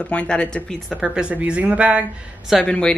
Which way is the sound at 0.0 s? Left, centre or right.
Left.